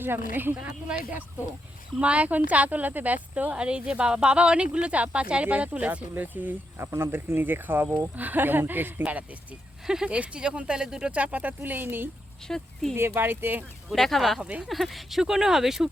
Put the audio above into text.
সামনে। চা তোলায় ব্যস্ত। মা এখন চা তোলাতে ব্যস্ত। আর এই যে বাবা, বাবা অনেকগুলো চারি পাতা তুলেছে। তুলেছি, আপনাদেরকে নিজে খাওয়াবো কেমন টেস্টি। বেড়াতে এসছি, এসছি যখন তাহলে দুটো চা পাতা তুলেই নিই। সত্যি দিয়ে বাড়িতে করে দেখাবা। খাওয়া হবে। শুকনো হবে।